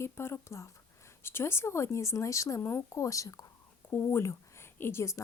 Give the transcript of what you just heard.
Пароплав. Що сьогодні знайшли ми у кошику? Кулю. І дізналися.